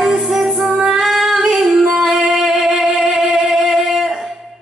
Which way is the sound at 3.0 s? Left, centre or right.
Right.